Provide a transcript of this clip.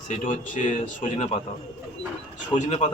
সেটা হচ্ছে সজনে পাতা। সজনে পাতা।